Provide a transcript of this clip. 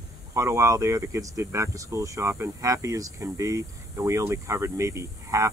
Quite a while there. The kids did back to school shopping, happy as can be, and we only covered maybe half.